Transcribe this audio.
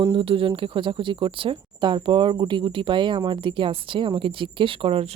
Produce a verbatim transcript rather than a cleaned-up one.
বন্ধু দুজনকে খোঁজাখুঁজি করছে, তারপর গুটি গুটি পায়ে আমার দিকে আসছে আমাকে জিজ্ঞেস করার।